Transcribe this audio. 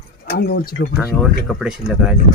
अंगावरचे कपडे. अंगावरचे कपडे शिल्लक राहिले.